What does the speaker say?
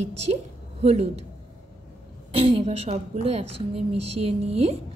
দিচ্ছি হলুদ। এবার সবগুলো একসঙ্গে মিশিয়ে নিয়ে।